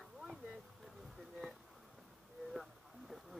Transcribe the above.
すごいね、羊ってね。